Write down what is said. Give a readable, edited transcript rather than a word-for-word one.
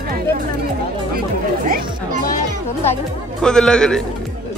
खुद लग रही।